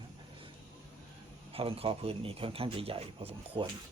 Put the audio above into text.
ผ้าพันคอผืนนี้ค่อนข้างจะใหญ่พอสมควร